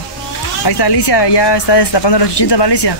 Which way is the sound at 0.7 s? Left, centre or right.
Left.